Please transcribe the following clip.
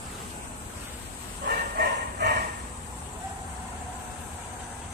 (no speech)